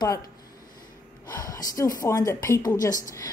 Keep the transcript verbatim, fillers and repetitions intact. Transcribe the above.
But I still find that people just